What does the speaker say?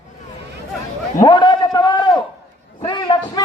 మూడో జత వారు శ్రీ లక్ష్మీ.